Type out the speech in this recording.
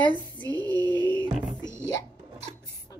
Seeds. Yes.